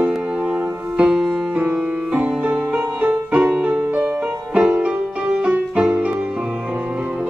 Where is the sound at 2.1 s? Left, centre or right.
Right.